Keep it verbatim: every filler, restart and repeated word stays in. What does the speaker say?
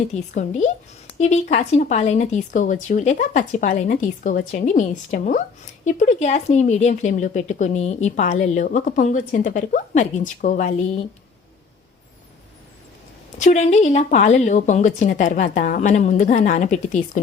తీసుకోండి. ఇవి కాచిన పాలైనా తీసుకోవచ్చు, లేదా పచ్చి పాలైనా తీసుకోవచ్చండి, మీ ఇష్టము. ఇప్పుడు గ్యాస్ని మీడియం ఫ్లేమ్లో పెట్టుకొని ఈ పాలల్లో ఒక పొంగు వచ్చేంత వరకు మరిగించుకోవాలి. చూడండి, ఇలా పాలల్లో పొంగొచ్చిన తర్వాత మనం ముందుగా నానబెట్టి తీసుకున్న